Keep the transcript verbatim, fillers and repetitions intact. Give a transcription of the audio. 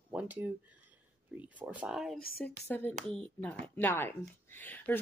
One, two, three, four, five, six, seven, eight, nine. Nine. There's